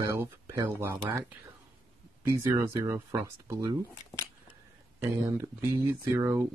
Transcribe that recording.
Pale Lilac, B00 Frost Blue, and B01.